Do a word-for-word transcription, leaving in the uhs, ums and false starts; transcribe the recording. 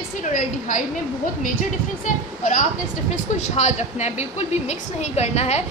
Acid और aldehyde में बहुत मेजर डिफरेंस है और आपने इस डिफरेंस को याद रखना है, बिल्कुल भी मिक्स नहीं करना है।